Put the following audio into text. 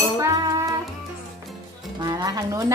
ป้า มาแล้วทางนู้น